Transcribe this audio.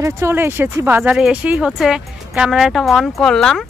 চলে এসেছি বাজারে, এসেই হচ্ছে ক্যামেরাটা অন করলাম।